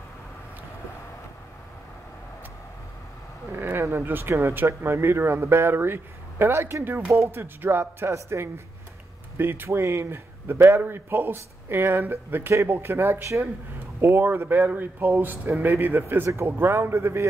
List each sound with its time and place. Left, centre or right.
3.5 s a man's voice: right